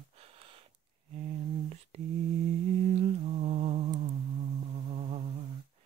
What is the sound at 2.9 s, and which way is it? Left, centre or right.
Humming, right.